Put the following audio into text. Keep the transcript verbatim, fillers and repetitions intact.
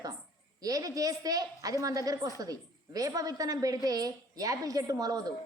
ఏది చేస్తే అది మన దగ్గరకు వస్తుంది. వేప విత్తనం పెడితే యాపిల్ చెట్టు మొలవదు.